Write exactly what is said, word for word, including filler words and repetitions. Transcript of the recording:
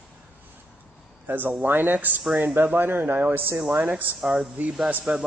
Has a Line-X spray and bed liner, and I always say Line-X are the best bed liners.